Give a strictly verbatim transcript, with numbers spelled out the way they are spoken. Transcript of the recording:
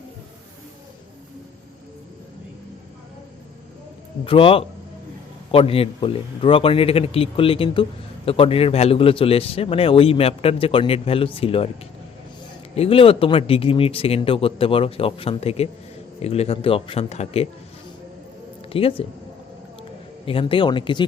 Draw coordinate বলে, draw coordinate এখানে click করলে কিন্তু কোঅর্ডিনেট ভ্যালুগুলো চলে এসছে, মানে ওই ম্যাপটার যে কোঅর্ডিনেট ভ্যালু ছিল আর কি। এগুলো এবার তোমরা ডিগ্রি মিনিট সেকেন্ডেও করতে পারো সে অপশান থেকে, এগুলো এখান থেকে অপশান থাকে, ঠিক আছে। এখান থেকে অনেক কিছুই।